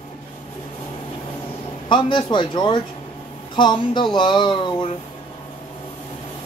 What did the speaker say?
Come this way, George. Come to load.